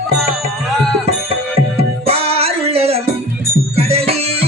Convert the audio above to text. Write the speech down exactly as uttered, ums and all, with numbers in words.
பாருள்ளளவும் கடலே.